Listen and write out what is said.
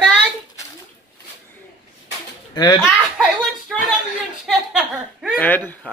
Bag? Ed. I went straight under your chair. Ed.